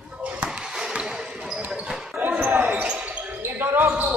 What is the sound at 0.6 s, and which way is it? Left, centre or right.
Basketball bounce, centre.